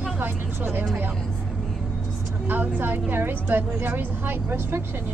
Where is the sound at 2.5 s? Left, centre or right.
Right.